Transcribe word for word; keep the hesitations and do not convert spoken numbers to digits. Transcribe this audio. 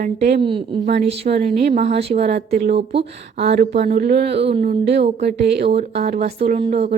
అంటే మణీశ్వరుని మహాశివరాత్రి లోపు ఆరు పనులు నుండి ఒకటి, ఆరు వస్తువుల నుండి ఒకటి.